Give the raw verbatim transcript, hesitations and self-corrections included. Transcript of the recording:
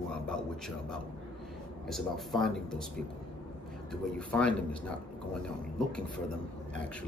Are about what you're about. It's about finding those people. The way you find them is not going out and looking for them, actually.